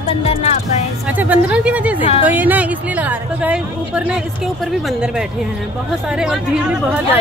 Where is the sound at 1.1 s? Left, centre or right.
Centre.